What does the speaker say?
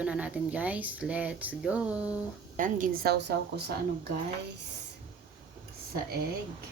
Na natin, guys. Let's go! Yan, ginsawsaw ko sa ano, guys. Sa egg.